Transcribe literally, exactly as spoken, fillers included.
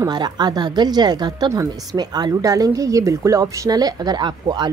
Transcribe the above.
हमारा आधा गल जाएगा तब हम इसमें आलू डालेंगे। ये बिल्कुल ऑप्शनल है, अगर आपको आलू।